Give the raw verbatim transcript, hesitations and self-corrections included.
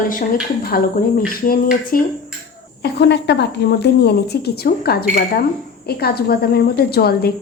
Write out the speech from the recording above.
জলের সঙ্গে খুব ভালো করে মিশিয়ে নিয়েছি। এখন একটা বাটির মধ্যে নিয়ে নিচ্ছি কিছু কাজু বাদাম। এই কাজু বাদামের মধ্যে জল দিয়ে।